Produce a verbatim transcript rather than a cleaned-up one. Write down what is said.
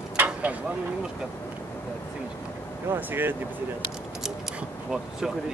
Так, главное немножко от, это, от семечки. Главное, сигарет не потерять. Вот, все.